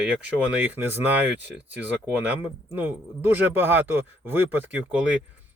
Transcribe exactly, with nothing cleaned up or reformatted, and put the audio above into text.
Якщо вони їх не знають, ці закони, а ми, ну, дуже багато випадків, коли.